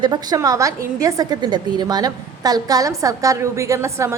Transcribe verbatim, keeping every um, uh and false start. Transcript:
പ്രതിപക്ഷമാവാൻ India സഖ്യത്തിന്റെ തീരുമാനം. തൽക്കാലം സർക്കാർ രൂപീകരണ ശ്രമ.